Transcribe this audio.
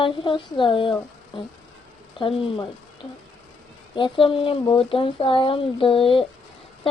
하셨어요. 다른 말. 예수님 모든 사람들.